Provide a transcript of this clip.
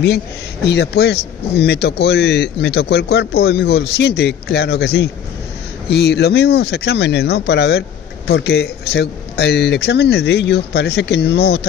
Bien, y después me tocó el cuerpo y me dijo: "¿Siente?". Claro que sí. Y los mismos exámenes, ¿no? Para ver, porque el examen de ellos parece que no está.